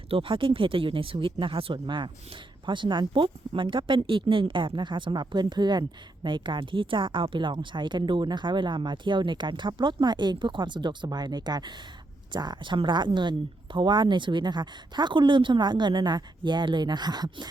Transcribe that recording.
ตัว Parking Pay จะอยู่ในสวิตนะคะส่วนมาก เพราะฉะนั้นปุ๊บมันก็เป็นอีกหนึ่งแอปนะคะสำหรับเพื่อนๆ ในการที่จะเอาไปลองใช้กันดูนะคะ เวลามาเที่ยวในการขับรถมาเองเพื่อความสะดวกสบายในการ จะชำระเงิน เพราะว่าในสวิตนะคะ ถ้าคุณลืมชำระเงินนะนะแย่เลยนะคะ